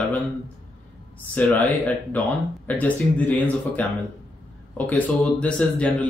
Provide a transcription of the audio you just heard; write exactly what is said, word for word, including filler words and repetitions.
Caravanserai at dawn, adjusting the reins of a camel. Okay, so this is generally.